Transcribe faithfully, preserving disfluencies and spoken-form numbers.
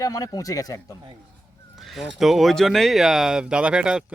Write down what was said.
মানে পৌঁছে গেছে একদম। তো ওই জন্যই দাদা ভাই একটা।